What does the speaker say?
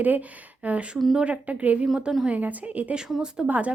সুন্দর একটা গ্রেভি মতন হয়ে গেছে। এতে সমস্ত ভাজা।